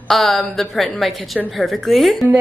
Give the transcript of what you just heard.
the print in my kitchen perfectly. And